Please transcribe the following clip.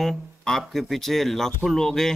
आपके पीछे लाखों लोग हैं।